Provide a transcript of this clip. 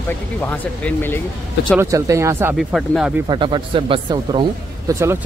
क्योंकि वहाँ से ट्रेन मिलेगी। तो चलो चलते हैं यहाँ से। मैं अभी फटाफट से बस से उतरा हूँ, तो चलो।